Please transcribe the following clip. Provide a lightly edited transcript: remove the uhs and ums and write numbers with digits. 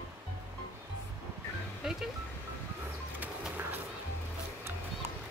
Bacon?